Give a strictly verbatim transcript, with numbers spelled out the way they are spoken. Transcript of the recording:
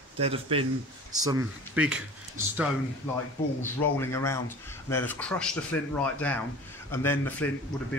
There'd have been some big stone like balls rolling around, and they'd have crushed the flint right down, and then the flint would have been